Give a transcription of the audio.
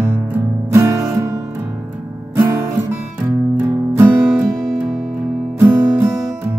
(no speech)